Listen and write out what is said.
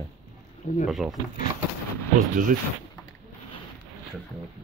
Нет. Пожалуйста. Просто держите. Сейчас я вот.